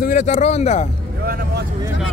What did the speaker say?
Subir esta ronda? Yo no me voy a subir.